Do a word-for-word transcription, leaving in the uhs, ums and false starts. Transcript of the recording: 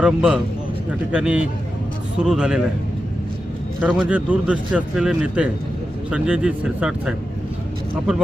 शुभारंभ या ठिकाणी सुरू झालेला आहे. खरं म्हणजे दूरदृष्टी असलेले नेते संजयजी शिरसाट साहेब आपण.